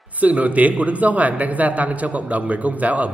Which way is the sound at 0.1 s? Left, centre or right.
Right.